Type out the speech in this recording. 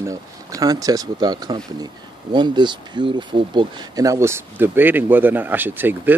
In a contest with our company, won this beautiful book, and I was debating whether or not I should take this.